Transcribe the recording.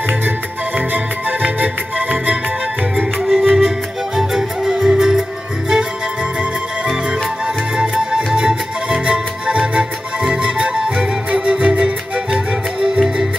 (no speech)